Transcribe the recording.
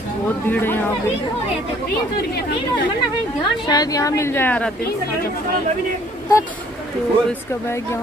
बहुत भीड़ है यहाँ पे, शायद यहाँ मिल जाए आराध्या। तो इसका बैग यहाँ।